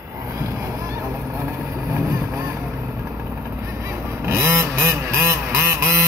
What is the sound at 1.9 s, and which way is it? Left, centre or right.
Vehicle, right.